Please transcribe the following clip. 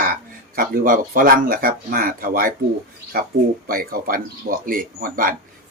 ครับหรือว่าบักฝรั่งล่ะครับ มาถวายปู่ครับปู่ไปเข้าฝันบอกเลขฮอดบ้าน